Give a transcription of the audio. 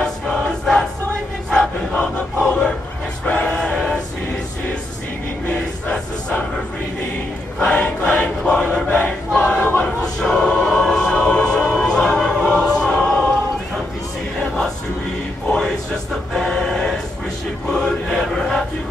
'Cause that's the way things happen on the Polar Express. Hiss, hiss, the steaming mist, that's the sound of her breathing. Clang, clang, the boiler bang, what a wonderful show. Wonderful show. The comfy seat and lots to eat, boy, it's just the best. Wish it would never have to.